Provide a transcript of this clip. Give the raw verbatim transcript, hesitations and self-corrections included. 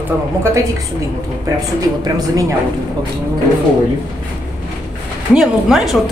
Ну-ка отойди-ка сюда, вот, вот прям сюда, вот прям за меня. Вот, вот, вот. Не, ну знаешь, вот.